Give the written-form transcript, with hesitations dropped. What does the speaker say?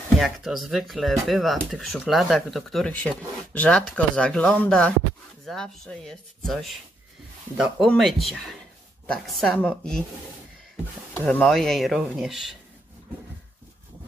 Jak to zwykle bywa w tych szufladach, do których się rzadko zagląda, zawsze jest coś do umycia. Tak samo i w mojej również.